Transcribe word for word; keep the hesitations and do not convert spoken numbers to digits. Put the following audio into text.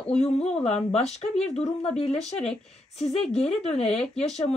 Uyumlu olan başka bir durumla birleşerek size geri dönerek yaşamı.